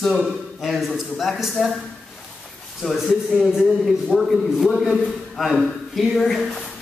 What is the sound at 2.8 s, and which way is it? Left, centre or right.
Speech, centre.